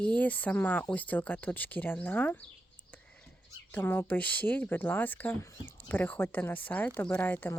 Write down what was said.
І сама устілка тут шкіряна. Тому пишіть, будь ласка, переходьте на сайт, обирайте.